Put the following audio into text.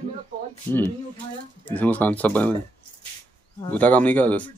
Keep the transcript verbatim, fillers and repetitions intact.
हम्म जैसे मुस्कान सब बने बने। बूता काम नहीं करा।